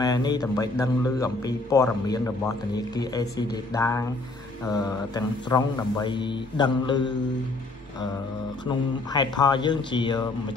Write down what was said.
នេះដើម្បីដឹងឮអំពីព័ត៌មានរបស់ធនាគារ ACLEDA ទាំងស្រុងដើម្បីដឹងឮក្នុងហេតុផលយើងជា។